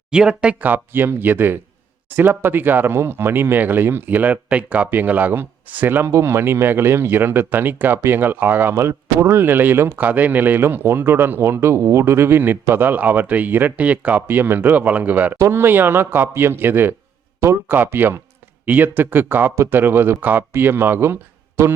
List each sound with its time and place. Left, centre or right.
0.1 s speech: centre
0.6 s speech: right
15.4 s speech: right